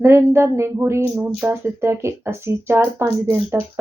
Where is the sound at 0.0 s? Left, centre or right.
Right.